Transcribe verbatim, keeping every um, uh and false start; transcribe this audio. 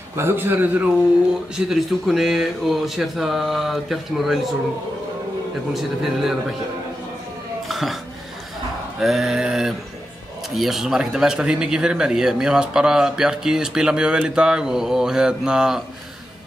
Hvað hugsaðirðu þegar þú situr í stúkunni og sérð það að Bjarki Már Elísson er búinn að sitja fyrirliðann á bekkinn? Eh, ég svo sem var ekkert að velta því mikið fyrir mér. Ég, mér fannst bara Bjarki spila mjög vel í dag og, og hérna.